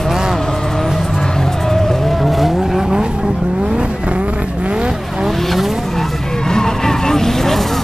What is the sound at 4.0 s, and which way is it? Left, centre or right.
Vehicle, right.